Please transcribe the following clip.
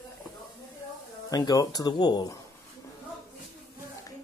And go up to the wall.